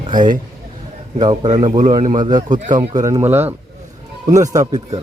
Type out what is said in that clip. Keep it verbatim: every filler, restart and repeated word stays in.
आहे. गावकऱ्यांना बोलव आणि माझं खोदकाम कर आणि मला पुनर्स्थापित कर.